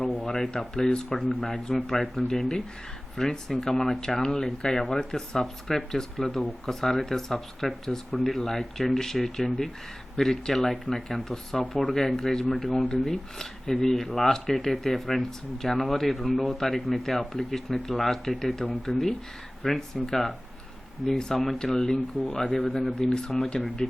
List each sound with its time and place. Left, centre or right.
0.3 s speech: centre
23.6 s speech: centre